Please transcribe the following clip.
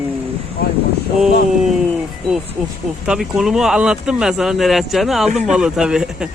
Ay maşallah. Of of of of. Tabii konumu anlattım ben sana nereye atacağını. Aldım balığı tabii.